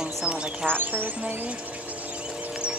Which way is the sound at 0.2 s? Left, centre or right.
Right.